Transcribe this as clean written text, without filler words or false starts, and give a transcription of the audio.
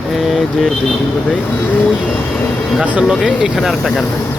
এই যে ড্রিঙ্কিং করে দেয় ওই গাছের লগে এখানে আরেকটা গার্মেন্টস।